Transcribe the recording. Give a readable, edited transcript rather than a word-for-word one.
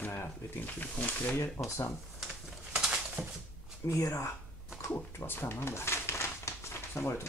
Med lite introduktionsgrejer och sen mera kort, vad spännande. Sen var det typ